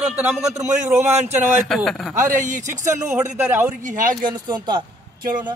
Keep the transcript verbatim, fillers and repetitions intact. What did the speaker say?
ಅಂತ ನಮಗಂತೂ ಮೈ ರೋಮಾಂಚನವಾಯ್ತು. ಆದ್ರೆ ಈ ಸಿಕ್ಸ್ ಅನ್ನು ಹೊಡೆದಿದ್ದಾರೆ, ಅವ್ರಿಗೆ ಹೇಗೆ ಅನಿಸ್ತು ಅಂತ ಕೇಳೋಣ.